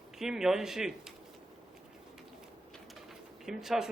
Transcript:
김연식, 김차수.